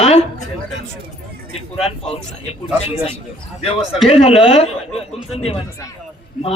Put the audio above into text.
ते पुराण पाहून हे पुढच्यानी सांगितलं. ते झालं. तुमचं देवाचं सांगा.